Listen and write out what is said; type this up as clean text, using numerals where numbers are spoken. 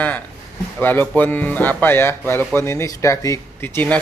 Walaupun apa ya, walaupun ini sudah di Cina.